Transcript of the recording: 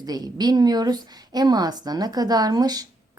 Bilmiyoruz. MA'sı da ne kadarmış?